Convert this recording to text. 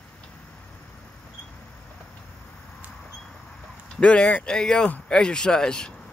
Do it, Aaron. There you go. Exercise.